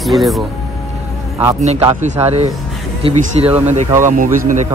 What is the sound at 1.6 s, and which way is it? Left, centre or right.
Speech, centre.